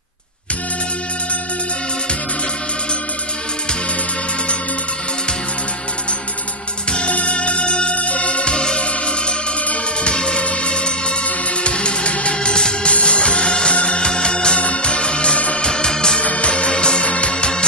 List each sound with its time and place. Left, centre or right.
6.9 s music: left
15.3 s music: left
15.6 s music: centre
16.2 s music: left